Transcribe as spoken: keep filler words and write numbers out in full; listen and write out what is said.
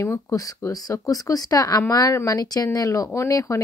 কুসকুস। So কুসকুসটা আমার মানে চ্যানেলও অনেক অনেক।